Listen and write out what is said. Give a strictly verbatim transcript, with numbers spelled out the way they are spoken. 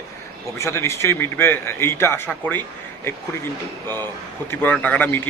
ভবিষ্যতে নিশ্চয়ই মিটবে এইটা আশা করেই এক্ষুনি কিন্তু ক্ষতিপূরণের টাকাটা মিটিয়ে।